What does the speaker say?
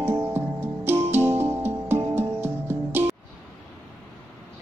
(no speech)